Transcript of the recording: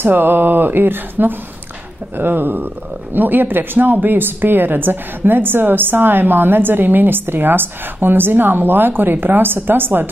Ir, nu, iepriekš nav bijusi pieredze nedz Saeimā, nedz arī ministrijās, un zināmu laiku arī prasa tas, lai